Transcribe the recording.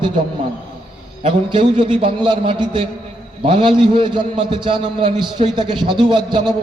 জন্মান। এখন কেউ যদি বাংলার মাটিতে বাঙালি হয়ে জন্মাতে চান, আমরা নিশ্চয়ই তাকে সাধুবাদ জানাবো।